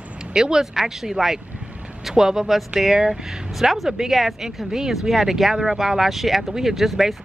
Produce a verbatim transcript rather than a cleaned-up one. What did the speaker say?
It was actually like twelve of us there. So that was a big ass inconvenience. We had to gather up all our shit after we had just basically